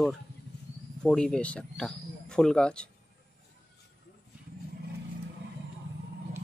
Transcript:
পরিবেশ, একটা ফুল গাছ।